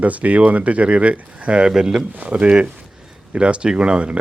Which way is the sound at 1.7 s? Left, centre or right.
Centre.